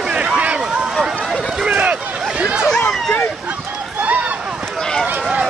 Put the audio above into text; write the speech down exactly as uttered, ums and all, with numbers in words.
Give me that camera! Give me that! You too,